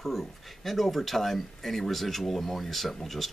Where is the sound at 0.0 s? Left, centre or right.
Centre.